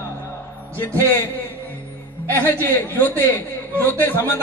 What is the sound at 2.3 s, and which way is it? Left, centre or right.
A man's voice, left.